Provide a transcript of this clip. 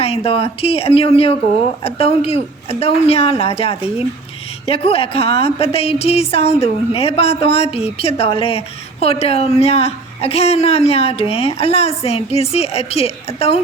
နိုင်သောထီးအမျိုးမျိုးကိုအသုံးများလာကြသည်။ယခုအခါပုသိမ်ထီးဆောင်းသူနည်းပါးသွားပြီဖြစ်သော်လည်းဟိုတယ်များအခမ်းအနားများတွင် အလှဆင်ပစ္စည်းအဖြစ်အသုံး